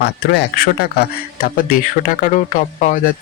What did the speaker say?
মাত্র 100 টাকা। তারপর 150 টাকারও টপ পাওয়া যাচ্ছে।